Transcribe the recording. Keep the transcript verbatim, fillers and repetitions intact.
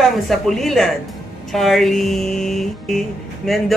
Sa Pulilan, Charlie Mendoza.